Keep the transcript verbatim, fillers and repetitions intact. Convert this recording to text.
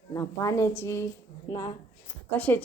ना पाण्याची ना कशाची.